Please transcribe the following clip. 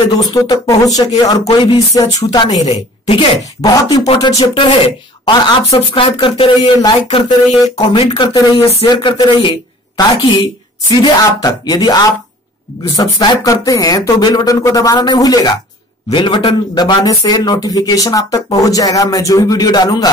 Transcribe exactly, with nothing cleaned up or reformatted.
दोस्तों तक पहुंच सके और कोई भी इससे अछूता नहीं रहे। ठीक है, बहुत इंपॉर्टेंट चैप्टर है और आप सब्सक्राइब करते रहिए, लाइक करते रहिए, कमेंट करते रहिए, शेयर करते रहिए, ताकि सीधे आप तक, यदि आप सब्सक्राइब करते हैं तो बेल बटन को दबाना नहीं भूलेगा। बेल बटन दबाने से नोटिफिकेशन आप तक पहुंच जाएगा, मैं जो भी वीडियो डालूंगा।